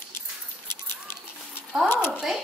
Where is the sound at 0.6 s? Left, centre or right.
Left.